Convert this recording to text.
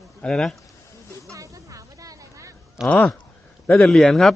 อะไรนะ อ๋อ ได้แต่เหรียญครับ